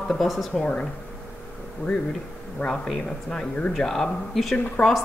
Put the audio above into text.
The bus's horn. Rude, Ralphie. That's not your job. You shouldn't cross